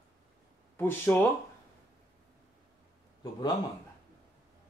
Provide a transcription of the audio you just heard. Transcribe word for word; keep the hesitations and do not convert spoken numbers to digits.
Puxou, dobrou a manga.